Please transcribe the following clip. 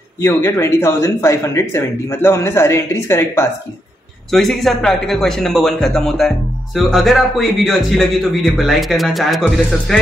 ये हो गया 20,570, मतलब हमने सारे एंट्रीज करेक्ट पास किए। सो इसी के साथ practical question number 1 खत्म होता है। सो अगर आपको ये वीडियो अच्छी लगी तो वीडियो को लाइक करना, चैनल को अभी तक सब्सक्राइब।